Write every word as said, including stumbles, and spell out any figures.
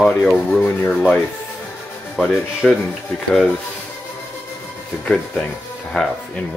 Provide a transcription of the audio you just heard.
Audio ruin your life, but it shouldn't, because it's a good thing to have in